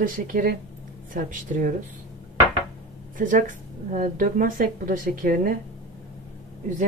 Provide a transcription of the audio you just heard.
Şekeri serpiştiriyoruz. Sıcak dökmezsek pudra şekerini.